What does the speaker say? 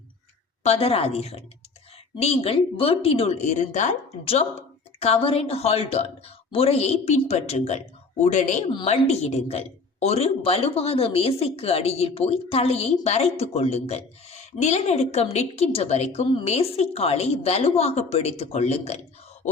பதறாதீர்கள். நீங்கள் வீட்டினுள் இருந்தால் drop, cover and hold on முறையை பின்பற்றுங்கள். உடனே மண்டியிடுங்கள். ஒரு வலுவான மேசைக்கு அடியில் போய் தலையை மறைத்துக் கொள்ளுங்கள். நிலநடுக்கம் நிற்கின்ற வரைக்கும் மேசை காலை வலுவாக பிடித்துக் கொள்ளுங்கள்.